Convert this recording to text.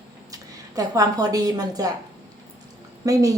แต่ความพอดีมันจะ ไม่มี